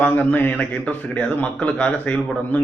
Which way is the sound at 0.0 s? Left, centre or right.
Centre.